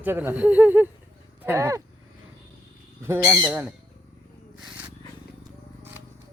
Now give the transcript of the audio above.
വെച്ചേക്കുന്നുണ്ട്. ഇത് കണ്ട് കണ്ട്.